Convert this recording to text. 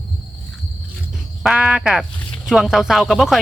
ปลากับช่วงเช้าๆก็บ่ค่อย